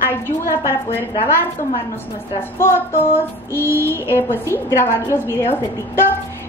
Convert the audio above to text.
Ayuda para poder grabar, tomarnos nuestras fotos y pues sí, grabar los videos de TikTok.